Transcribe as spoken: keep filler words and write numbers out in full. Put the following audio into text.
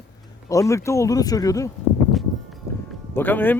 Aralıkta olduğunu söylüyordu. Bakalım hem